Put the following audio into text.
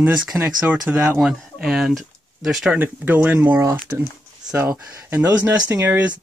And this connects over to that one, and they're starting to go in more often. So in those nesting areas,